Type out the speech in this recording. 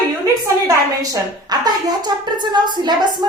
Units आणि dimension. आता ह्या चॅप्टरचं नाव सिलेबस.